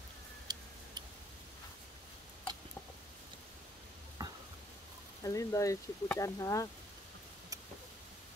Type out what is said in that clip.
Hais li ntawd tsis kuv cas hnav.